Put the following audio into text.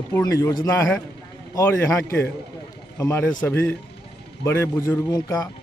पूर्ण योजना है और यहाँ के हमारे सभी बड़े बुजुर्गों का।